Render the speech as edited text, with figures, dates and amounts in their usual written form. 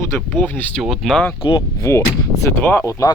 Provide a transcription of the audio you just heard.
Буде повністю однаково. Це два однакові.